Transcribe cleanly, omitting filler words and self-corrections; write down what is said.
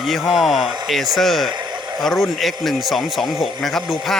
ยี่ห้อ Acer รุ่น X1226 นะครับ ดูภาพ